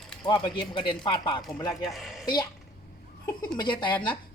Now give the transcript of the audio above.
เพราะว่าเมื่อกี้มันกระเด็นฟาดปากผมไปแล้วเกี้ยเปี้ย ไม่ใช่แตนนะ